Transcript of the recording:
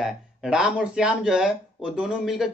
है। राम और श्याम जो है वो दोनों मिलकर।